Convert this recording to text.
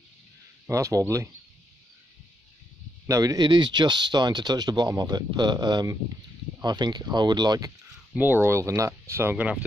Well, that's wobbly. No, it is just starting to touch the bottom of it, but I think I would like more oil than that, so I'm going to have to